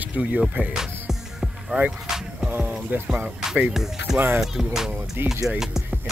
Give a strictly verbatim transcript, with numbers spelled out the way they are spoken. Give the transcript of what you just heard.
Studio Pass. All right, um, that's my favorite line through uh, D J.